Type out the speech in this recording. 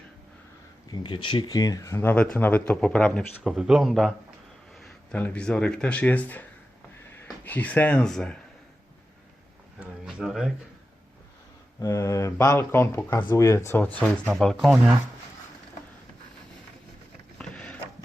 Kinkieciki. Nawet to poprawnie wszystko wygląda. Telewizorek też jest. Hisense. Telewizorek. Balkon pokazuje, co jest na balkonie.